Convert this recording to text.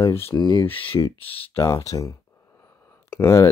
Those new shoots starting. Well,